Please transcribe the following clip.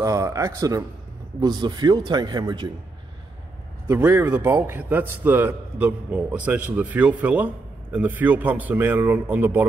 Accident was the fuel tank hemorrhaging. The rear of the bulk, that's well, essentially the fuel filler, and the fuel pumps are mounted on the bottom.